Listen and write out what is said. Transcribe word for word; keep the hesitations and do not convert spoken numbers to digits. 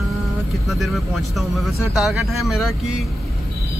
कितना देर में पहुंचता हूँ मैं। वैसे टारगेट है मेरा कि।